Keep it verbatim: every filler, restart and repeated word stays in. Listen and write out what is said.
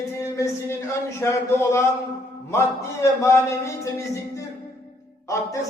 Getirilmesinin ön şartı olan maddi ve manevi temizliktir. Abdest.